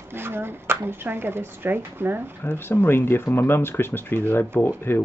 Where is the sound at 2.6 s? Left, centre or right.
Left.